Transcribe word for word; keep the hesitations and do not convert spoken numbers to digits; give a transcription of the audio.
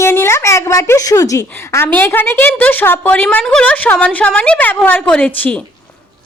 নিয়ে নিলাম এক বাটি সুজি। আমি এখানে কিন্তু সব পরিমাণগুলো সমান সমানই ব্যবহার করেছি।